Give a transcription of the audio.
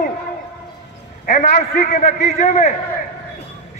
NRC के नतीजे में।